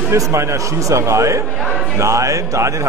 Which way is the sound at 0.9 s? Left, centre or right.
Right.